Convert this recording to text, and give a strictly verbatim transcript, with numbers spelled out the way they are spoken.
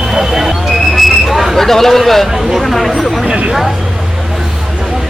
ওইটা ভালো বলবে।